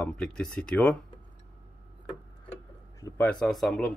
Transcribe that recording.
Am plictisit eu. Și după aia să ansamblăm.